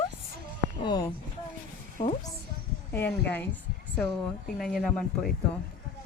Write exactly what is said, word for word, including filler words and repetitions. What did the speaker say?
Oh. Oops. Ayan guys. So, tingnan niyo naman po ito.